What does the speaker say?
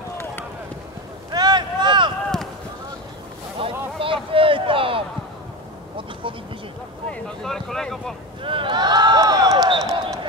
Bardziej tam! Podejdź, podejdź wyżej. Sorry kolego, bo...